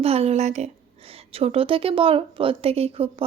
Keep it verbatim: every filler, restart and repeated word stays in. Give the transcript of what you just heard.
ভালো লাগে। ছোট থেকে বড় প্রত্যেকেই খুব।